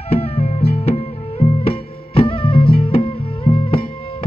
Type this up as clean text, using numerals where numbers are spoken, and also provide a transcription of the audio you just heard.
(no speech)